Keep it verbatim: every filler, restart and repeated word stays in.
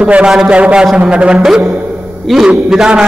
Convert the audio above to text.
అవకాశం ఉన్నటువంటి ఈ విధానాన్ని.